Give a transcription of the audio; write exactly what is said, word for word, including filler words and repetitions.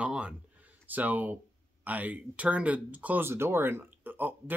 On. So I turned to close the door, and oh, there.